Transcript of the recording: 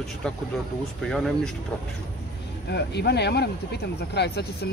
Će tako da uspe, ja nemam ništa protiv. Ivane, ja moram da te pitam za kraj, sad će se